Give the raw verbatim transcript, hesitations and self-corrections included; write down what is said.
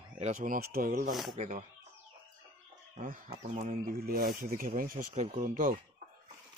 ଏରା ସବୁ ନଷ୍ଟ ହେଇଗଲେ ତାକୁ ପକେଇଦେବା। ହଁ, ଆପଣମାନେ ଏମିତି ଭିଲେଜ ଲାଇଫ୍ ଦେଖିବା ପାଇଁ ସବସ୍କ୍ରାଇବ୍ କରନ୍ତୁ ଆଉ।